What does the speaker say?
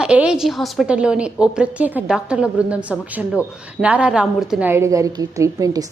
AIG హాస్పిటల్లోని ఓ ప్రత్యేక డాక్టర్ల బృందం సమక్షంలో నారా రామ్మూర్తి నాయుడు గారికి ట్రీట్మెంట్.